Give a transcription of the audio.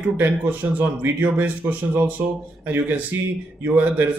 To 10 questions on video based questions also, and you can see there is